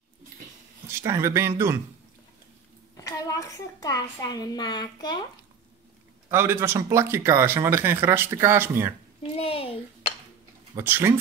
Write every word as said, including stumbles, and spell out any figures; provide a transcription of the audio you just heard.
Stijn, wat ben je aan het doen? Geraspte kaas aan het maken. Oh, dit was een plakje kaas en we hadden geen geraspte kaas meer. Nee. Wat slim.